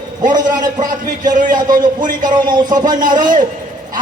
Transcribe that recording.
વડોદરાને પ્રાથમિક જરૂરિયાતો જો પૂરી કરવામાં હું સફળ ના રહું.